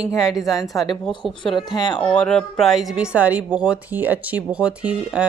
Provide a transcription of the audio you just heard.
है। डिज़ाइन सारे बहुत खूबसूरत हैं और प्राइस भी सारी बहुत ही अच्छी, बहुत ही।